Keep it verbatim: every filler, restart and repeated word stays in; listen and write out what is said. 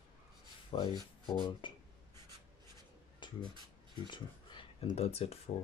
five volt to U two, and that's at four.